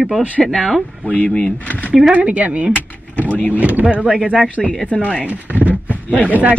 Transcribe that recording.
Bullshit now. What do you mean? You're not going to get me. What do you mean? But like, it's actually, it's annoying. Yeah, like, it's